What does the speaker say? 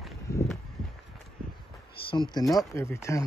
Something up every time.